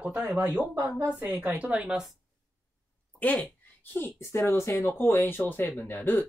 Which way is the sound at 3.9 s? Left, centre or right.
Left.